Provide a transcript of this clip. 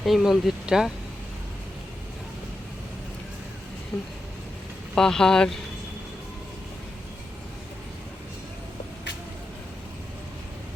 এই মন্দিরটা পাহাড়।